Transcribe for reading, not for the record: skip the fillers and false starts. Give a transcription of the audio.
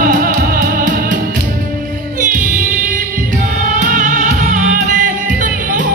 이별의.